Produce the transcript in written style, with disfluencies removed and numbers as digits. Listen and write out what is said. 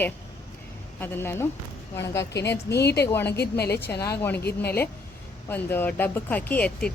ಅದನ್ನು ನಾನು ಒಣಗಾಕೀನಿ. ಅದು ನೀಟಾಗಿ ಒಣಗಿದ ಮೇಲೆ, ಚೆನ್ನಾಗಿ ಒಣಗಿದ ಮೇಲೆ ಒಂದು ಡಬ್ಬಕ್ಕೆ ಹಾಕಿ.